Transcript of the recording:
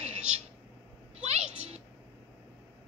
Wait!